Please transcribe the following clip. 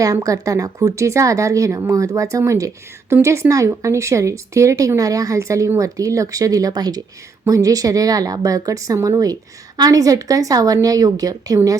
व्यायाम करताना खुर्चीचा आधार घेणं महत्त्वाचं म्हणजे तुमचे स्नायू आणि शरीर स्थिर ठेवणाऱ्या हालचालींवरती लक्ष दिलं पाहिजे. म्हणजे शरीराला बळकट, समन्वयित आणि झटकन सावरण्यायोग्य ठेवण्यास.